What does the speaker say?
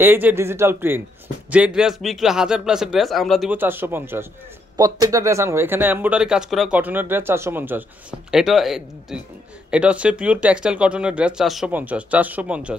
এই যে digital print, যে ড্রেস বিক্রি 1000 প্লাসের ড্রেস আমরা দিব 450। প্রত্যেকটা ড্রেস আনবো। এখানে এমব্রয়ডারি কাজ করা কটনের ড্রেস 450। এটা হচ্ছে পিওর টেক্সটাইল কটনের ড্রেস 450, 450।